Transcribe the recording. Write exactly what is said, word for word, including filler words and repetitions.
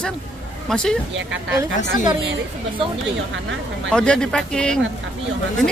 Masih? Ya kata kata Masih. Dari sebenarnya Yohana sama Oh, dia di packing. Tapi Yohana Ini.